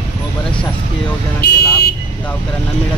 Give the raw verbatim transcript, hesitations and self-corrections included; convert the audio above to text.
व बऱ्याच शासकीय योजनांचे लाभ गावकऱ्यांना मिळत.